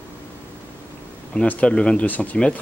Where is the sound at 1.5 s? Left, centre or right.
Centre.